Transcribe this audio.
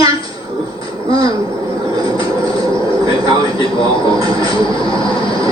แฟนเขาคิดบ่ออก